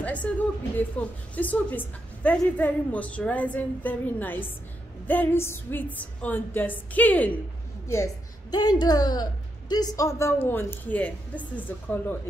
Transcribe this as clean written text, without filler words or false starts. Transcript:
I said hope e dey foam. The soap is very, very moisturizing, very nice, very sweet on the skin. Yes. Then this other one here, this is the color.